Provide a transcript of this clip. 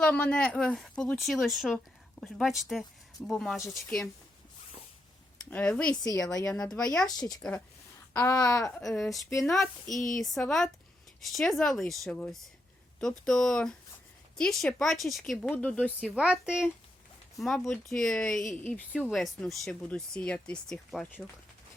У мене вийшло, що, ось бачите, бумажечки. Висіяла я на два ящичка, а шпінат і салат ще залишилось. Тобто ті ще пачечки буду досівати, мабуть, і всю весну ще буду сіяти з цих пачок.